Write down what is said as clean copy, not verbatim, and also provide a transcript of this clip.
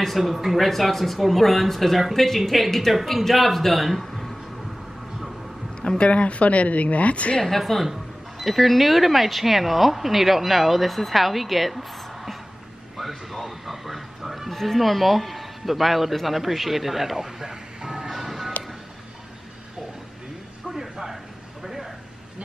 So the Red Sox can score more runs because our pitching can't get their fucking jobs done. I'm gonna have fun editing that. Yeah, have fun. If you're new to my channel and you don't know, this is how he gets. This is all the top brand tires. This is normal, but Milo does not appreciate it at all. Goodyear tires over here.